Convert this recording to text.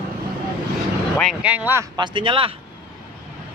Wengkeng lah, pastinya lah.